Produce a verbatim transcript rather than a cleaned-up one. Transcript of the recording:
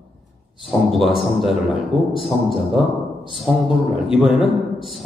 성부가 성자를 알고 성자가 성부를 알고, 이번에는